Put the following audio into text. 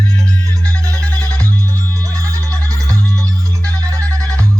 (no speech)